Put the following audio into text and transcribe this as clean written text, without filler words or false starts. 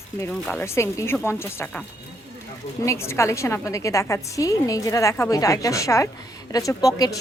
Maroon colour, same 350 টাকা। Next collection আপনাদেরকে দেখাচ্ছি। নেক্সট যেটা দেখাবো এটা একটা শার্ট, এটা হচ্ছে পকেট।